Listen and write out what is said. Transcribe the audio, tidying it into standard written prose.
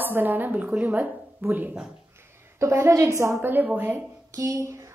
बनाना बिल्कुल ही मत भूलिएगा। तो पहला जो एग्जाम्पल है वो है कि